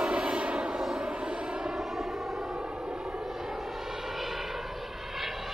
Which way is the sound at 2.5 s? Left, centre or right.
Right.